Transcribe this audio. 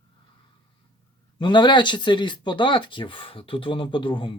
Ну, навряд чи це ріст податків, тут воно по-другому.